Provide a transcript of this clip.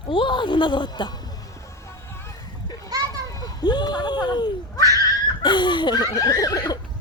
우와, 누나가 왔다.